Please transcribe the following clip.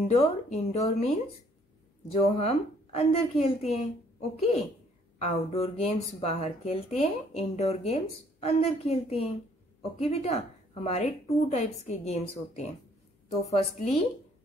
Indoor means जो हम अंदर खेलते हैं। Okay, outdoor games बाहर खेलते हैं, इंडोर गेम्स अंदर खेलते हैं। ओके बेटा, हमारे टू टाइप्स के गेम्स होते हैं। तो फर्स्टली